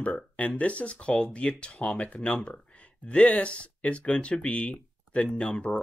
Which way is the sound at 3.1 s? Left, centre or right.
Left.